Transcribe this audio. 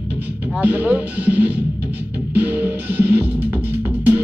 Add the loop.